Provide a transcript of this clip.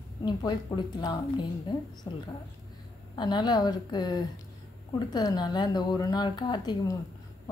நீ போய் குளிக்கலாம் அப்படின்னு சொல்கிறார். அதனால் அவருக்கு கொடுத்ததுனால அந்த ஒரு நாள் கார்த்திகை.